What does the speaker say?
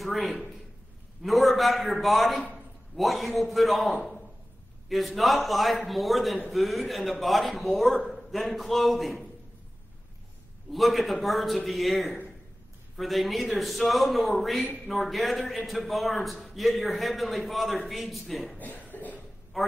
Drink, nor about your body, what you will put on. Is not life more than food, and the body more than clothing? Look at the birds of the air, for they neither sow nor reap nor gather into barns, yet your heavenly Father feeds them. Are